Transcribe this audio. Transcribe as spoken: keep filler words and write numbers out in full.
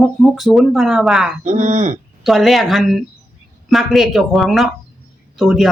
หกหกศูนย์พะนะว่า อืม ตอนแรกหันมักเลขเจ้าของเนาะตัวเดียว